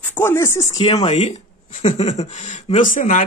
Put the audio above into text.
Ficou nesse esquema aí. Meu cenário.